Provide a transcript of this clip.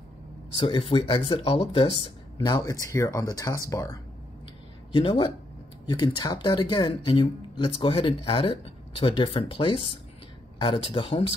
So if we exit all of this, now it's here on the taskbar. You know what? You can tap that again and let's go ahead and add it to a different place. Add it to the home screen.